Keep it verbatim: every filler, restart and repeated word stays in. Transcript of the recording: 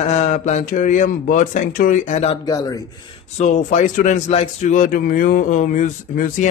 Planetarium, bird sanctuary and art gallery. So five students likes to go to mu- uh, muse- museum.